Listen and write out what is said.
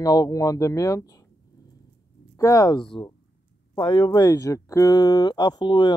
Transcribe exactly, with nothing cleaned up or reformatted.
Algum andamento. Caso, pá, eu veja que a afluência